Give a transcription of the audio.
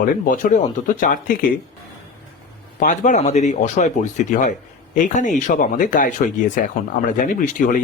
বলেন, বছরে অন্তত 4 থেকে 5 বার আমাদের এই অসহায় পরিস্থিতি হয়। এইখানে এইসব আমাদের গায়ে সয়ে গিয়েছে। এখন আমরা জানি বৃষ্টি হলেই।